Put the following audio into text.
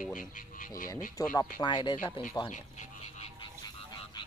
នេះចូល10ផ្លែដែរតាពេញប៉ោះនេះ។